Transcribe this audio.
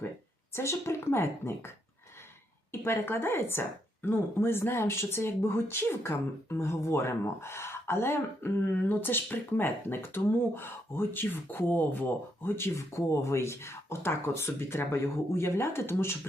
Це вже прикметник. І перекладається, ну, ми знаємо, що це якби готівка, ми говоримо, але ну, це ж прикметник, тому готівково, готівковий, отак от собі треба його уявляти, тому що.